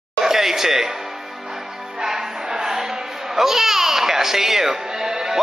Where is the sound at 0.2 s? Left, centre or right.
Centre.